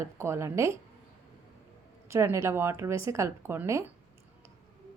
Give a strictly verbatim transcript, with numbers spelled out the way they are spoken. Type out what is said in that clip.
కలుపుకోవాలండి. చూడండి, ఇలా వాటర్ వేసి కలుపుకోండి.